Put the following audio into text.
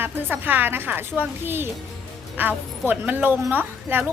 พฤษภานะคะ ช่วงที่ ฝนมันลงเนาะแล้วลูก